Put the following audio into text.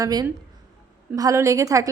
ভালো লেগে থাকলে।